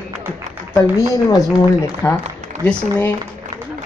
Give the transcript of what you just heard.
तवील मजमून लिखा जिसमें।